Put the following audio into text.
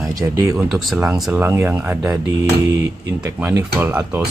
Nah, jadi untuk selang-selang yang ada di intake manifold atau